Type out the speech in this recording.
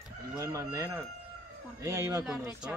De igual manera, ella iba con nosotros.